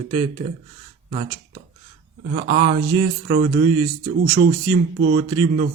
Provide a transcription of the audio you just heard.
Те й те, начебто. А є справедливість, що всім потрібно.